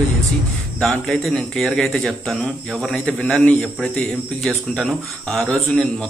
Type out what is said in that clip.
చేసి దాంట్లో అయితే నేను క్లియర్గా అయితే చెప్తాను. ఎవరినైతే విన్నర్ని ఎప్పుడైతే ఎంపిక చేసుకుంటానో ఆ రోజు నేను.